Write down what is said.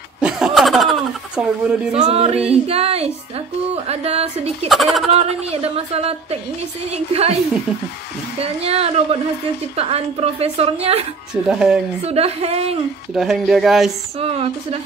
Oh, no. Sampai bunuh diri Sorry sendiri. Guys, aku ada sedikit error ini, ada masalah teknis ini guys. Kayaknya robot hasil ciptaan profesornya sudah hang. Sudah hang. Sudah hang dia guys. Oh, aku sudah.